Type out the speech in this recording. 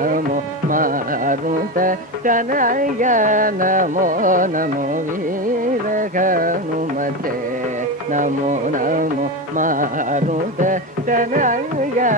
ನಮೋ ಮಾರುತ ತನಯ ನಮೋ ನಮೋ ವೀರ ಹನುಮತೆ ನಮೋ ನಮೋ ಮಾರುತ ತನಯ.